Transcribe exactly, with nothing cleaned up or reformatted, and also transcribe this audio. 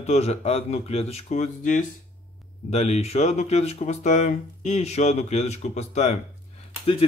Тоже одну клеточку вот здесь. Далее еще одну клеточку поставим. И еще одну клеточку поставим. Смотрите,